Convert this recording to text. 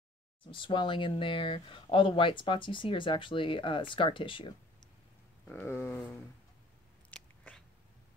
Some swelling in there. All the white spots you see is actually scar tissue. Oh.